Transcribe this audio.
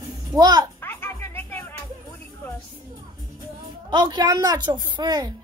What? I add your nickname as Booty Crush. Okay, I'm not your friend.